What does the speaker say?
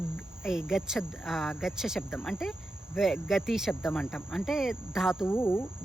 ఈ గచ్చ శబ్దం అంటే గతి శబ్దం అంటాం. అంటే ధాతువు.